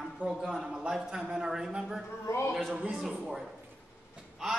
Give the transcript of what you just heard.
I'm pro-gun. I'm a lifetime NRA member. And there's a reason for it. I